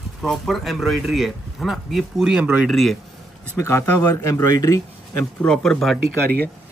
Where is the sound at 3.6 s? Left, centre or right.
Left.